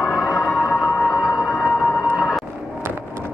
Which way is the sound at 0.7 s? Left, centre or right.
Left.